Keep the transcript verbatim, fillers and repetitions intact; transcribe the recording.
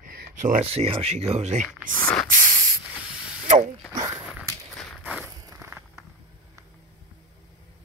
So let's see how she goes, eh? No.